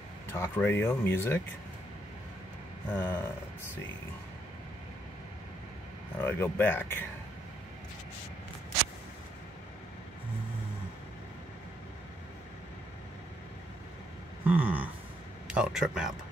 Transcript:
Talk radio, music. Let's see. How do I go back? Oh, Tripmap.